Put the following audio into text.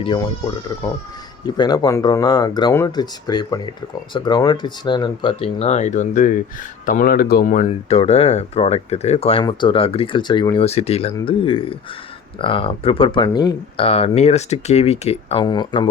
Video மாதிரி போட்டுட்ருக்கோம். இப்போ என்ன பண்ணுறோன்னா, groundnut rich spray பண்ணிகிட்ருக்கோம். ஸோ கிரவுண்ட்நட் ரிச்னால் என்னென்னு பார்த்தீங்கன்னா, இது வந்து தமிழ்நாடு கவர்மெண்ட்டோட ப்ராடக்ட். இது கோயம்புத்தூர் அக்ரிகல்ச்சர் யூனிவர்சிட்டியிலேருந்து ப்ரிப்பேர் பண்ணி நியரஸ்ட்டு கேவிகே அவங்க நம்ம.